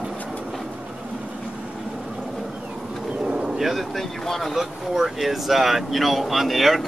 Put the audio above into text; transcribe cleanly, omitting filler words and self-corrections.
The other thing you want to look for is, you know, on the air